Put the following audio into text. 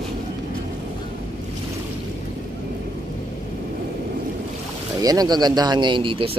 Ayan ang kagandahan ngayon dito sa